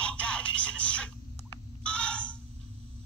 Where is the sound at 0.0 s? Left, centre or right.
Centre.